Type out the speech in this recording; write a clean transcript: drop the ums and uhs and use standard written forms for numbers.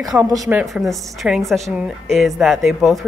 Accomplishment from this training session is that they both were